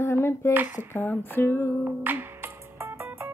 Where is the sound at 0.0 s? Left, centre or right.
Left.